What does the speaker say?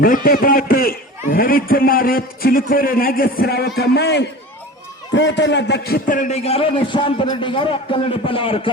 గొట్టిపాటి రవికుమారి, చిలుకూరి నాగేశ్వరరావు కమ్మాయి, కూతుల దక్షిత్ రెడ్డి గారు, నిశాంత్ రెడ్డి గారు, అక్కలరెడ్డిపల్లి వారు.